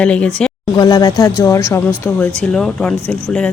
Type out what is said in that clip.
লেগেছে, গলা ব্যথা, জ্বর সমস্ত হয়েছিল, টনসিল ফুলে গেছে।